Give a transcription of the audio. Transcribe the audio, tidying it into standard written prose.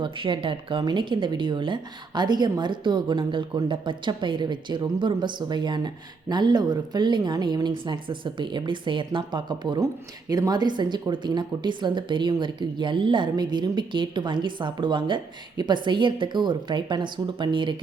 Akshaya.com. இன்றைக்கி இந்த வீடியோவில் அதிக மருத்துவ குணங்கள் கொண்ட பச்சை பயிறு வச்சு ரொம்ப ரொம்ப சுவையான நல்ல ஒரு ஃபில்லிங்கான evening snacks recipe எப்படி செய்யறதுனா பார்க்க போகிறோம். இது மாதிரி செஞ்சு கொடுத்தீங்கன்னா குட்டீஸ்லேருந்து பெரியவங்க வரைக்கும் எல்லாருமே விரும்பி கேட்டு வாங்கி சாப்பிடுவாங்க. இப்போ செய்யறதுக்கு ஒரு ஃப்ரை பேனை சூடு பண்ணியிருக்கேன்.